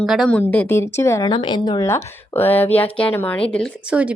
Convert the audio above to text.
സങ്കടമുണ്ട്, തിരിച്ചു വരണം എന്നുള്ള വ്യാഖ്യാനമാണ് ഇതിൽ സൂചിപ്പിക്കുന്നത്.